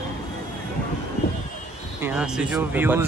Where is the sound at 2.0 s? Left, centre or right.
Centre.